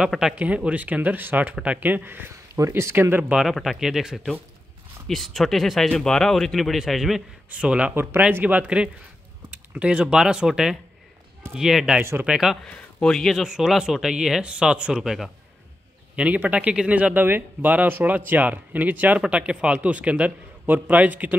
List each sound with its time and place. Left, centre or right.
0.1 s speech: centre
0.6 s speech: right
3.4 s speech: centre
7.4 s speech: centre
7.9 s speech: right; by 12.5 s centre
12.6 s speech: centre
13.4 s speech: centre
16.2 s speech: right